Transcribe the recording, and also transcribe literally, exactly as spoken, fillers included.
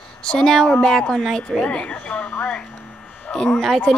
So now we're back on night three again. And I couldn't.